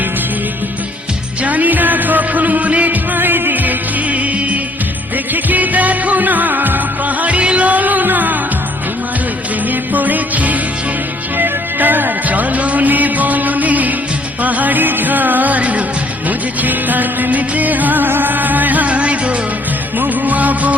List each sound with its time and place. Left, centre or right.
1.4 s music: right
9.6 s music: right
20.0 s music of bollywood: right